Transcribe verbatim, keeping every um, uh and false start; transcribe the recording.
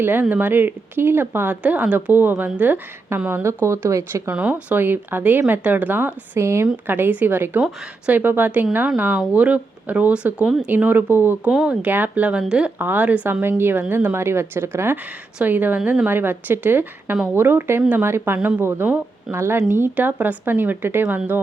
இந்த மாதிரி கீழே பார்த்து அந்த பூவை வந்து நம்ம வந்து கோர்த்து வச்சுக்கணும். ஸோ அதே மெத்தட் தான் சேம் கடைசி வரைக்கும். ஸோ இப்போ பார்த்திங்கன்னா நான் ஒரு ரோஸுக்கும் இன்னொரு பூவுக்கும் கேப்பில் வந்து ஆறு சம்மங்கியை வந்து இந்த மாதிரி வச்சுருக்கிறேன். ஸோ இதை வந்து இந்த மாதிரி வச்சுட்டு நம்ம ஒரு ஒரு டைம் இந்த மாதிரி பண்ணும்போதும் நல்லா நீட்டாக ப்ரெஸ் பண்ணி விட்டுட்டே வந்தோம்.